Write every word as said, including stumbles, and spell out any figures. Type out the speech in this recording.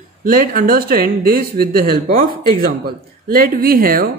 Let understand this with the help of example. Let we have.